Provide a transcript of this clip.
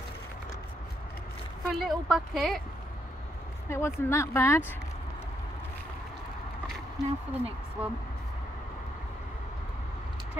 For a little bucket, it wasn't that bad. Now for the next one.